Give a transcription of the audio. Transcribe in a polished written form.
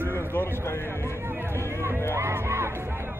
Idem s doručka i.